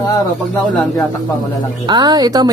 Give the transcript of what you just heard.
Araw, pag naulan, tinatakpan ko na lang. Ah, ito may